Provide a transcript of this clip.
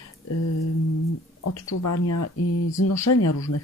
odczuwania i znoszenia różnych.